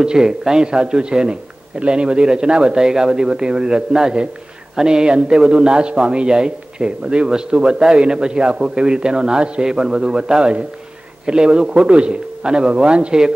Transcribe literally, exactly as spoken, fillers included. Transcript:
છે, કાંઈ સાચું છે નહીં. એટલે એની બધી રચના બતાવી કે આ બધી બધી બધી રચના છે અને એ અંતે બધું નાશ પામી જાય છે. બધી વસ્તુ બતાવીને પછી આખું કેવી રીતે એનો નાશ છે એ પણ બધું બતાવે છે. એટલે એ બધું ખોટું છે અને ભગવાન છે એ.